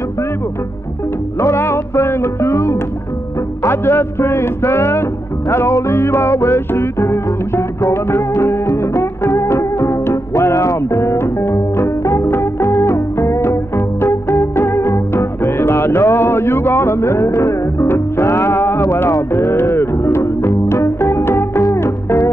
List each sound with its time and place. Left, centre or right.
1.4 s music: left